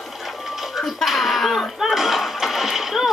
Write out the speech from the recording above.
No.